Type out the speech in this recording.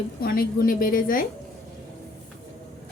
অনেক গুণে বেড়ে যায়।